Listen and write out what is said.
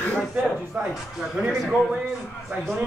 Right there, just like, don't even go in, like don't even.